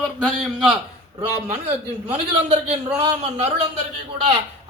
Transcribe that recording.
వర్ధనీయం మనుషులందరికీ నరులందరికీ కూడా.